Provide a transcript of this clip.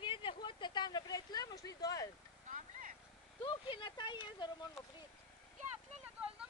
Vidve hodite tam naprej, tle bomo šli dol. Tamle? Tukaj na ta jezero moramo priti. Ja, tlele dol, no.